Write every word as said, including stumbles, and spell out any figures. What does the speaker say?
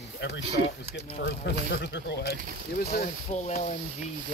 Every shot was getting further and further away. It was a full L M G.